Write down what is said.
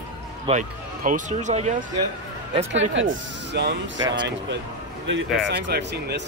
like posters, I guess. Yeah. That's pretty cool. Some signs, but the signs I've seen this